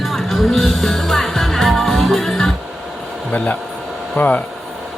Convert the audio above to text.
เบิดละ ก็